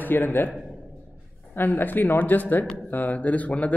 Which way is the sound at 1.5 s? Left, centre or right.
Left.